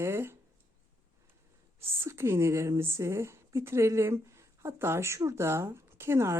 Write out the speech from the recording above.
Sık iğnelerimizi bitirelim. Hatta şurada kenar.